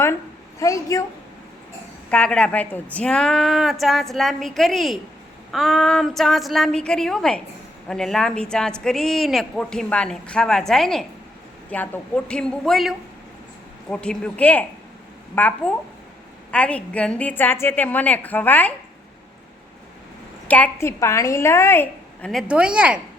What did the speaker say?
થઈ ગયું. કાગડાભાઈ તો જ્યાં ચાંચ લાંબી કરી, આમ ચાંચ લાંબી કરી હો ભાઈ, અને લાંબી ચાંચ કરીને કોઠીંબાને ખાવા જાય ને ત્યાં તો કોઠીંબુ બોલ્યું. કોઠીંબુ કે, બાપુ, આવી ગંદી ચાંચે તે મને ખવાય? ક્યાંકથી પાણી લઈ અને ધોઈ આવ.